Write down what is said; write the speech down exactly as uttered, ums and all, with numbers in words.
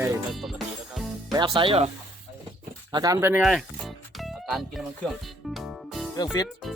ปกติแล้วครับ ไป upside เหรอ อาการเป็นยังไง อาการกินน้ำมันเครื่อง เครื่องฟิต